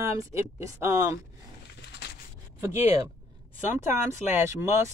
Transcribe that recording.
It's forgive. Sometimes slash must.